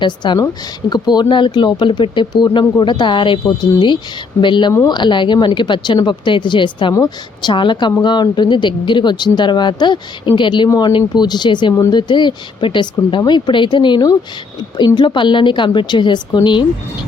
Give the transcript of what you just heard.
పెట్టేస్తాను. ఇంకా పూర్ణాలకి లోపల పెట్టే పూర్ణం కూడా తయారైపోతుంది. బెల్లము అలాగే మనకి పచ్చనపప్పుతో అయితే చేస్తాము. చాలా కమ్మగా ఉంటుంది. దగ్గరికి వచ్చిన తర్వాత ఇంక ఎర్లీ మార్నింగ్ పూజ చేసే ముందు అయితే పెట్టేసుకుంటాము. ఇప్పుడైతే నేను ఇంట్లో పనులన్నీ కంప్లీట్ చేసేసుకుని.